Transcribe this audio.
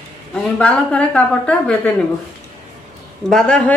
আমি ভালো করে কাপড়টা বেঁধে নেব। বাঁধা হয়ে।